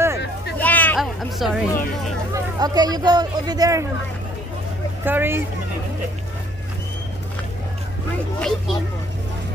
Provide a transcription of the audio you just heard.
Yeah. Oh, I'm sorry. Okay, you go over there. Curry. Taking.